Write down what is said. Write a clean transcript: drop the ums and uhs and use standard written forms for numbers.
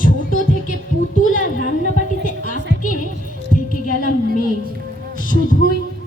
ছোট থেকে পুতুল আর রান্নাবাটিতে আটকে থেকে গেলাম মেয়ে, শুধুই।